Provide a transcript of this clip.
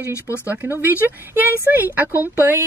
A gente postou aqui no vídeo. E é isso aí, acompanhem.